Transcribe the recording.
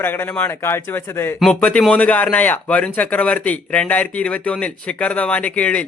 പ്രകടനമാണ് കാഴ്ചവെച്ചത്. 33-കാരനായ വരുൺ ചക്രവർത്തി 2021 ശിഖർ ധവാന്റെ കീഴിൽ